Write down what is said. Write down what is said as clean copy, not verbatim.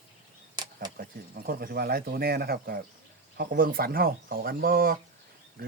ครับก็สิบางคนก็สิว่าหลายตัวแน่นะครับก็เฮาก็เบิ่งฝันเฮาเข้ากันบ่ หร